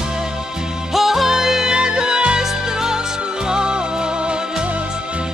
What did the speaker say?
Oye nuestros flores.